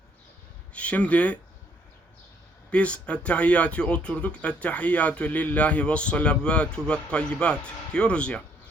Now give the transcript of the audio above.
Şimdi biz ettehiyyatı oturduk. Ettehiyyatü lillahi ve salavatu ve tayyibat diyoruz ya.